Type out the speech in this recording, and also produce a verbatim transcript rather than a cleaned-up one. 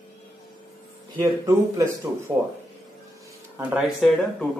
Here two plus two, four, and right side two.